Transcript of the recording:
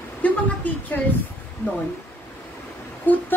Yung mga teachers noon, who